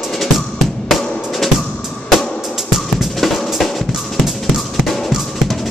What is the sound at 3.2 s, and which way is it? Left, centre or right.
Drum, centre.